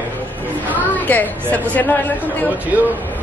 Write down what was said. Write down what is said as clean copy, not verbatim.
¿Qué? ¿Se pusieron a bailar contigo? Todo chido.